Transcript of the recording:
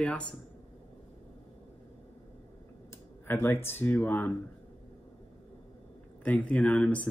Awesome. I'd like to thank the anonymous